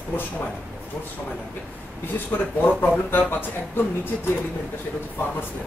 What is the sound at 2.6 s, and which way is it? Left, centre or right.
Speech, left.